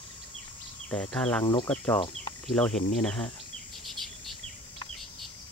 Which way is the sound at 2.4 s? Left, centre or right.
Centre.